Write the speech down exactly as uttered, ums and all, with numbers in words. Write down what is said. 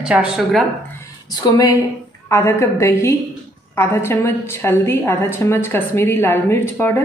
चार सौ ग्राम। इसको मैं आधा कप दही, आधा चम्मच हल्दी, आधा चम्मच कश्मीरी लाल मिर्च पाउडर।